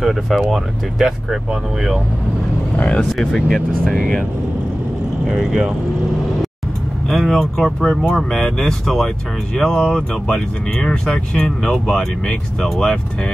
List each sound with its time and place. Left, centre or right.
0.0 s speech: centre
2.7 s speech: left
3.0 s speech: centre
5.2 s speech: centre
7.1 s speech: centre